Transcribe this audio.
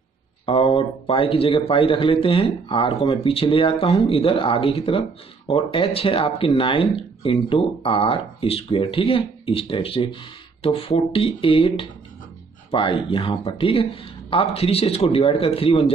और पाई की जगह पाई रख लेते हैं, आर को मैं पीछे ले आता हूँ इधर आगे की तरफ, और एच है आपके 9 into are square, ठीक है, इस टाइप से। तो 48 पाई यहाँ पर, ठीक है। आप 3 से इसको डिवाइड कर, 3 1।